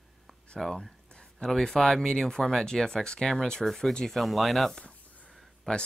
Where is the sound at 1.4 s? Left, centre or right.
Centre.